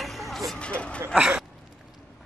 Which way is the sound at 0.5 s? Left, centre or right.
Centre.